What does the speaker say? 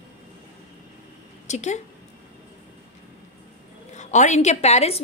ठीक है, और इनके पेरेंट्स।